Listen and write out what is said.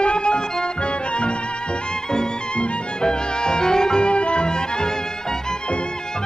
(no speech)